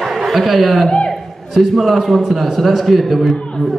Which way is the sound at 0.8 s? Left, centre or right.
Left.